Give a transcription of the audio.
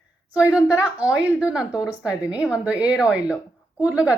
So ಇದೊಂಥರ ಆಯಿಲ್ದು ನಾನು ತೋರಿಸ್ತಾ ಇದ್ದೀನಿ, ಒಂದು ಏರ್ ಆಯಿಲು ಕೂದಲುಗೆ.